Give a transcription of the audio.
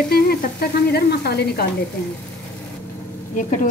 हैं तब तक हम इधर मसाले निकाल लेते हैं। एक कटोरी।